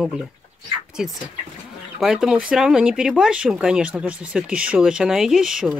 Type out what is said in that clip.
Угли птицы. Поэтому все равно не перебарщиваем, конечно, потому что все-таки щелочь, она и есть щелочь.